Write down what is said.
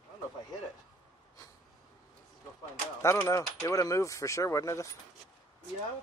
I don't know if I hit it. Let's go find out. I don't know. It would have moved for sure, wouldn't it? Yeah, I don't